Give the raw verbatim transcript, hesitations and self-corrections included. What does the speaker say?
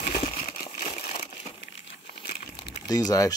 These are actually